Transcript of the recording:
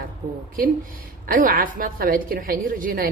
Cooking. Anigu caafimaad qaba, adinkan waxaan ii rajeynaya.